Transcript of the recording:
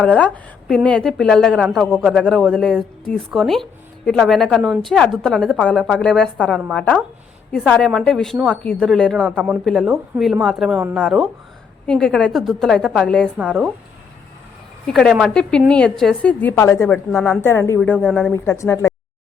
కదా, పిన్ని అయితే పిల్లల దగ్గర అంతా ఒక్కొక్కరి దగ్గర వదిలే తీసుకొని ఇట్లా వెనక నుంచి ఆ దుత్తలు అనేది పగలవేస్తారనమాట. ఈసారి ఏమంటే విష్ణు అక్కి ఇద్దరు లేరు, నా తమ్ముని పిల్లలు వీళ్ళు మాత్రమే ఉన్నారు. ఇంక ఇక్కడైతే దుత్తలు అయితే పగిలేసినారు. ఇక్కడ ఏమంటే పిన్ని వచ్చేసి దీపాలు అయితే పెడుతున్నాను. అంతేనండి. ఈ వీడియో కనుక మీకు నచ్చినట్లయితే.